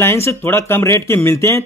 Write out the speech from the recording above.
Line से थोड़ा कम rate के मिलते हैं।